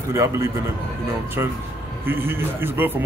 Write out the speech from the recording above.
I believed in it. You know, Trent, he's built for